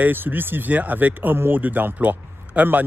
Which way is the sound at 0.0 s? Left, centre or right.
Right.